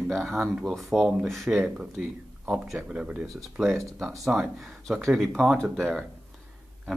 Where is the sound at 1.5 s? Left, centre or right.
Centre.